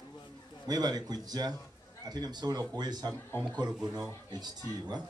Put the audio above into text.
Mwebale kujja ate ne musobola okuweesa omukolo guno ekitiibwa.